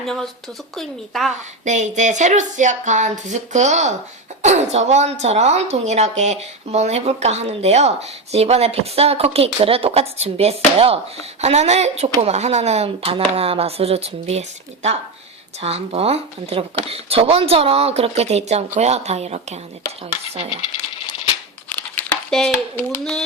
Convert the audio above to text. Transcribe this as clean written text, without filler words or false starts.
안녕하세요, 두스크입니다. 네, 이제 새로 시작한 두스크 저번처럼 동일하게 한번 해볼까 하는데요. 그래서 이번에 백설 컵케이크를 똑같이 준비했어요. 하나는 초코맛, 하나는 바나나 맛으로 준비했습니다. 자, 한번 만들어볼까요? 저번처럼 그렇게 돼 있지 않고요. 다 이렇게 안에 들어있어요. 네, 오늘.